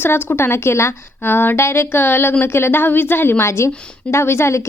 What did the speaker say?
दुसराच कुटाणा केला. डायरेक्ट लग्न केलं. 10वीच झाली माझी. 10वी झाली की.